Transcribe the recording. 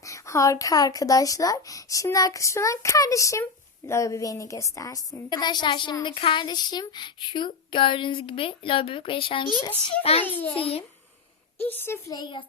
Harika arkadaşlar. Şimdi arkadaşlar kardeşim LOL bebeğini göstersin. Arkadaşlar, şimdi kardeşim şu gördüğünüz gibi LOL bebek ve eşyalarını İlk ben şifreyi. tutayım. İlk şifreyi.